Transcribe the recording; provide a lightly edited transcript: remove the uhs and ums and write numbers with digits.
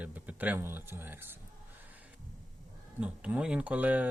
Би підтримувало цю версію. Ну, тому інколи.